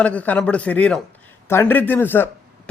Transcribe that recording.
మనకు కనబడు శరీరం. తండ్రి దీని.